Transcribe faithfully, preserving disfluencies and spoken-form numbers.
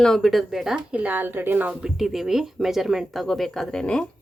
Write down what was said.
ನಾವು ಬಿಡೋದು ಬೇಡ, ಇಲ್ಲಿ ಆಲ್ರೆಡಿ ನಾವು ಬಿಟ್ಟಿದ್ದೀವಿ ಮೆಜರ್ಮೆಂಟ್ ತಗೋಬೇಕಾದ್ರೇ.